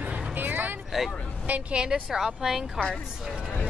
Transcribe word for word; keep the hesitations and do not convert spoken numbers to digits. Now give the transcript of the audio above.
Aaron hey. And Candace are all playing cards.